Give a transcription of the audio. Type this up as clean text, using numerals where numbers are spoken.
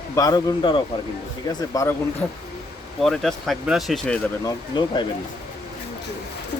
12 ঘন্টার অফার কিন্তু, ঠিক আছে? 12 ঘন্টার পর এটা থাকবে না, শেষ হয়ে যাবে, নক দিলেও পাইবেন না।